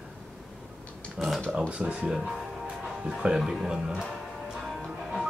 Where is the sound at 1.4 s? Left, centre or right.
Right.